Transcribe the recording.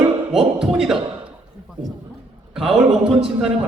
웜 톤이다. 가을 웜 톤 진단을.